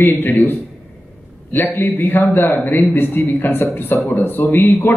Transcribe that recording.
We introduced. Luckily, we have the GreenBiz TV concept to support us. So we got